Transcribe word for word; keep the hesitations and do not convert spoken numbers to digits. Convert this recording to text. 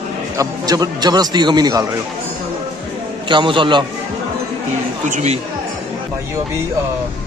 अब जबर जबरदस्ती की कमी निकाल रहे हो। क्या मसाला कुछ भी। भाइयों अभी आ,